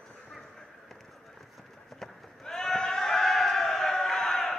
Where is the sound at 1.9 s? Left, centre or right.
Centre.